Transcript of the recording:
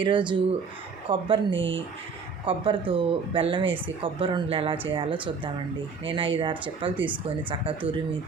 ఈరోజు కొబ్బరితో బెల్లం వేసి కొబ్బరి ఉండలు ఎలా చేయాలో చూద్దామండి. నేను 5-6 చిప్పలు తీసుకొని చక్కగా తురిమి.